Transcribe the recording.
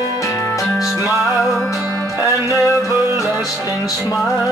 Smile, an everlasting smile.